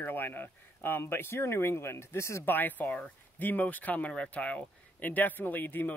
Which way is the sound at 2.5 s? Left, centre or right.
Left.